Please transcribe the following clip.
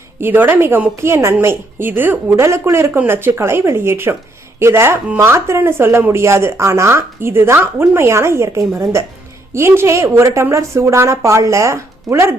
இதோட மிக முக்கிய நன்மை, இது உடலுக்குள் இருக்கும் நச்சுக்களை வெளியேற்றும். இத மாத்திரைன்னு சொல்ல முடியாது, ஆனா இதுதான் உண்மையான இயற்கை மருந்து. இன்றே ஒரு டம்ளர் சூடான பால்ல உலர்